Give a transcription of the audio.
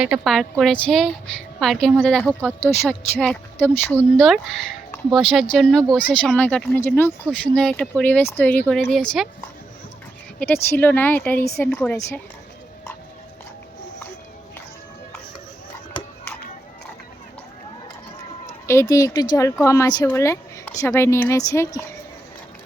একটা পার্ক করেছে। পার্কের মধ্যে দেখো কত স্বচ্ছ, একদম সুন্দর, বসার জন্য, বসে সময় কাটানোর জন্য খুব সুন্দর একটা পরিবেশ তৈরি করে দিয়েছে। এটা ছিল না, এটা রিসেন্ট করেছে। এইদিকে একটু জল কম আছে বলে সবাই নেমেছে।